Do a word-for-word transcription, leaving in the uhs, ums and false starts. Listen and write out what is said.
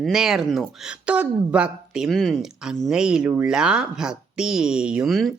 നേർന്നു. ത്വദ്ഭക്തിം, അങ്ങയിലുള്ള ഭക്തിയെയും.